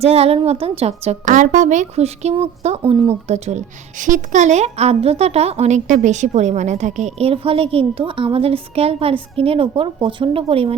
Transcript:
আলোর মতন চকচক, আর পাবে খুশকিমুক্ত উন্মুক্ত চুল। শীতকালে আর্দ্রতাটা অনেকটা বেশি পরিমাণে থাকে, এর ফলে কিন্তু আমাদের স্ক্যাল্প আর স্কিনের ওপর প্রচণ্ড পরিমাণে।